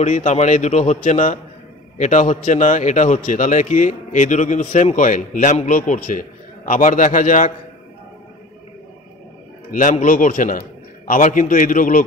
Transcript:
করি, তার মানে এই দুটো হচ্ছে না, এটা হচ্ছে না, এটা হচ্ছে। তাহলে কি এই দুটো কিন্তু same coil, lamp glow করছে। আবার দেখা যাক, ল্যাম্প গ্লো করছে না, আবার কিন্তু এই দুটো গ্লো।